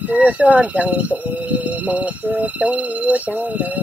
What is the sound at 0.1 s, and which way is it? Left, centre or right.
Speech, right.